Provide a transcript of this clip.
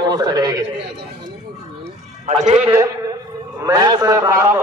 चलेगी। ठीक है, मैच प्रारंभ।